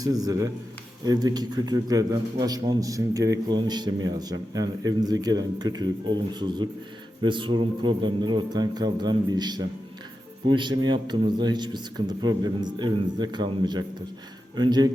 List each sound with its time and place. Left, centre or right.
0.0 s a man's voice: centre